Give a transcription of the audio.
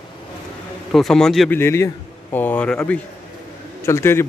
तो सामान जी अभी ले लिए और अभी चलते हैं जी।